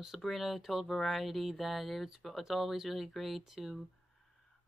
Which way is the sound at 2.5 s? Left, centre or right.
Centre.